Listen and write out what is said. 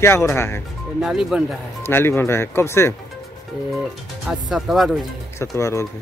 क्या हो रहा है? ये नाली बन रहा है। नाली बन रहा है, कब से? ये आज 7वां रोज है। 7वां रोज है।